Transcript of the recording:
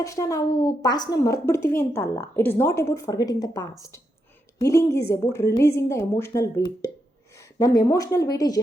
ತಕ್ಷಣ ನಾವು ಪಾಸ್ಟ್ನ ಮರ್ತು ಬಿಡ್ತೀವಿ ಅಂತ ಅಲ್ಲ. It is not about forgetting the past. Healing is about releasing the emotional weight. ನಮ್ಮ ಎಮೋಷ್ನಲ್ ವೇಟೇಜ್.